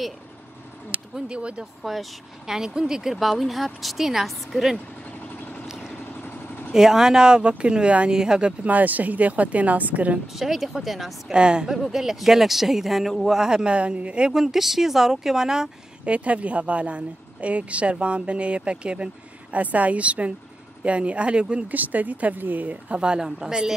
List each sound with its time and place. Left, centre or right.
1.1 s speech: right
1.8 s speech: centre
5.7 s vehicle: centre
6.2 s vehicle: left
6.7 s speech: centre
8.6 s speech: right
10.3 s speech: centre
11.3 s speech: centre
11.7 s speech: centre
13.4 s speech: centre
14.3 s speech: centre
16.1 s speech: right
21.6 s speech: right
22.9 s speech: centre